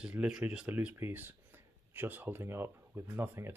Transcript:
This is literally just a loose piece, just holding it up with nothing.